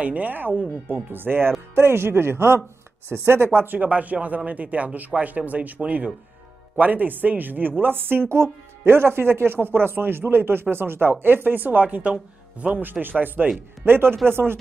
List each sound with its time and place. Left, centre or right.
0.0 s speech: right
1.8 s speech: right
3.5 s speech: right
13.1 s speech: right